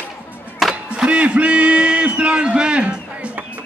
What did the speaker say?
Tre flip transfer.